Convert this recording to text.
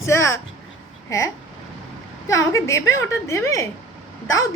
আচ্ছা হ্যাঁ, তো আমাকে দেবে, ওটা দেবে, দাও।